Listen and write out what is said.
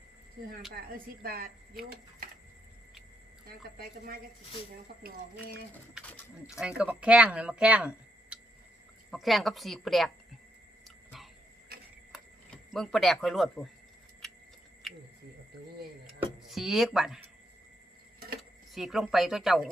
ซื้อ5 บาทเออ10 บาทอยู่ ย่างกลับไปก็มาจากสิซื้อหยังผักหนอกแน่ อันนี้ก็บักแข้งนี่บักแข้ง บักแข้งกับสีกปลาแดก เบิ่งปลาแดกค่อยลวดผู้ สีเอาตัวนี้นะ สีกบัด สีกลงไปตัวเจ้า